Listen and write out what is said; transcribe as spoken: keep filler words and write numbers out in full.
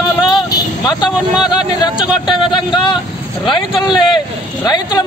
మత ఉన్మాదాన్ని రెచ్చగొట్టే విధంగా రైతుల్ని రైతుల.